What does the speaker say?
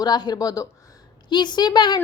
ದೂರ ಇರ್ಬೋದು. ಈ ಸೀಬೆಹಣ್ಣು.